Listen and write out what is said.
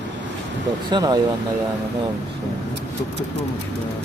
Baksana hayvanlar yani ne olmuş yani. Çok kötü olmuş ya.